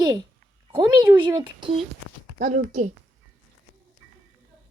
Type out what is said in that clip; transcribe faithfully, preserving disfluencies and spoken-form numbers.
거미 조심해, 특히. 나도 올게.